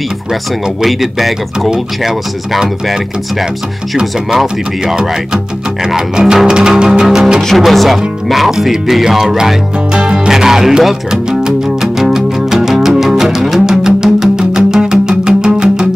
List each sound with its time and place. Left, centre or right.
0.8 s speech: centre
7.4 s speech: centre
9.9 s music: centre